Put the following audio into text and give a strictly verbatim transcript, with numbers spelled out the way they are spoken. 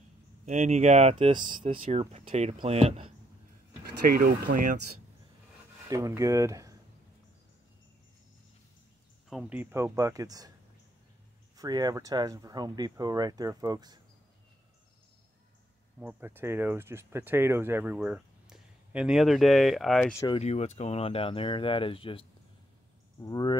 Then you got this, this here potato plant. Potato plants doing good. Home Depot buckets. Free advertising for Home Depot right there, folks. More potatoes, just potatoes everywhere. And the other day I showed you what's going on down there. That is just really